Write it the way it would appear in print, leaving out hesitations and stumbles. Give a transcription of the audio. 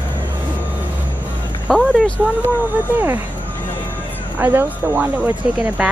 Oh, there's one more over there. Are those the one that were taking a bath?